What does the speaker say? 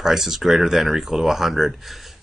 Price is greater than or equal to 100.